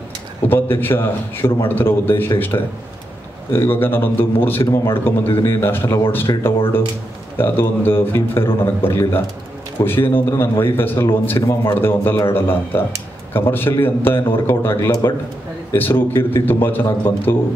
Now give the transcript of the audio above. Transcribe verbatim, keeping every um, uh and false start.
ಉಪಾಧ್ಯಕ್ಷ ಶುರು ಮಾಡ್ತಿರೋ ಉದ್ದೇಶ ಇಷ್ಟೇ. ಇವಾಗ ನಾನೊಂದು ಮೂರು cinema ಮಾಡ್ಕೊಂಬಂದಿದ್ದೀನಿ, national award, state award, ಯಾವುದೋ ಒಂದು ಫಿಲ್ಮ್ ಫೇರು ನನಗೆ ಬರಲಿಲ್ಲ. ಖುಷಿ ಏನು ಅಂದರೆ ನನ್ನ ವೈಫ್ ಹೆಸರಲ್ಲಿ ಒಂದು ಸಿನಿಮಾ ಮಾಡಿದೆ, ಒಂದಲ್ಲ ಎರಡಲ್ಲ ಅಂತ. ಕಮರ್ಷಿಯಲಿ ಅಂತ ಏನು ವರ್ಕೌಟ್ ಆಗಿಲ್ಲ, ಬಟ್ ಹೆಸರು ಕೀರ್ತಿ ತುಂಬ ಚೆನ್ನಾಗಿ ಬಂತು.